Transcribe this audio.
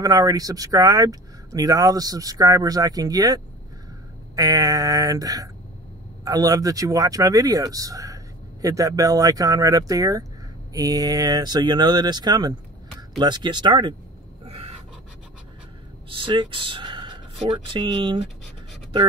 Haven't already subscribed, I need all the subscribers I can get, and I love that you watch my videos. Hit that bell icon right up there, and so you'll know that it's coming. Let's get started. 6, 14,